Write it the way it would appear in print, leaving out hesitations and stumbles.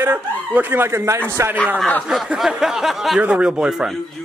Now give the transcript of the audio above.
Looking like a knight in shining armor. You're the real boyfriend.